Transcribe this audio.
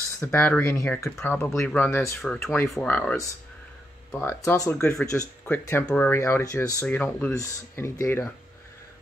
The battery in here could probably run this for 24 hours, but it's also good for just quick temporary outages so you don't lose any data.